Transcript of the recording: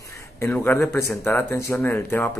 En lugar de presentar atención en el tema.